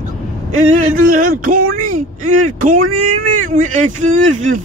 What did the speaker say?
Does it have corny? Is it corny in it? We excellent.